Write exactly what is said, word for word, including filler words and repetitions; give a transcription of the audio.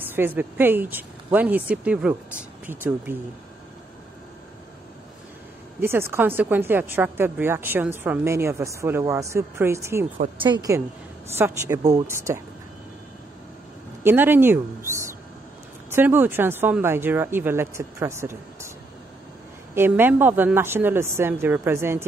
Facebook page when he simply wrote, Peter Obi. This has consequently attracted reactions from many of his followers who praised him for taking such a bold step. In other news, Tinubu will transform Nigeria if elected president. A member of the National Assembly representing